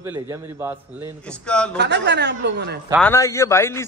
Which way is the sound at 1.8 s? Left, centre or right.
Right.